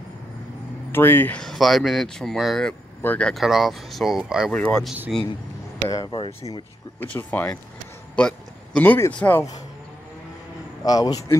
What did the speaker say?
3-5 minutes from where it got cut off, so I already watched scene that I've already seen, which is fine. But the movie itself was